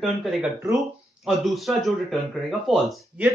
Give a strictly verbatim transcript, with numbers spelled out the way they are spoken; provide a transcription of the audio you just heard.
Return करेगा true और दूसरा जो रिटर्न करेगा फॉल्स। ये।